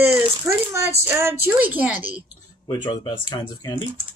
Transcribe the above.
Is pretty much chewy candy. Which are the best kinds of candy.